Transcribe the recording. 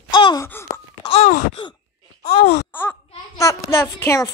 Oh, oh, oh, oh. The camera.